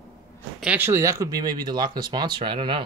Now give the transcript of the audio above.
Actually, that could be maybe the Loch Ness Monster. I don't know.